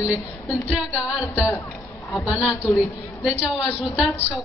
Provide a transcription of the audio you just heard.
Întreaga artă a Banatului. Deci au ajutat și au